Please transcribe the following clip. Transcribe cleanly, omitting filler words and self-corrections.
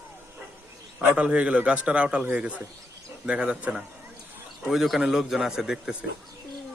আউটাল হয়ে গেল, গাছটার আউটাল হয়ে গেছে, দেখা যাচ্ছে না। ওই দোকানে লোকজন আছে, দেখতেছে।